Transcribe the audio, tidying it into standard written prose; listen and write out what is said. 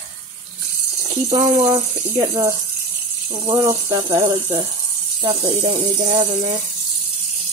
Keep on washing, get the little stuff out, like the stuff that you don't need to have in there.